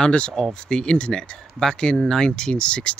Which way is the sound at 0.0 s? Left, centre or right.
Left.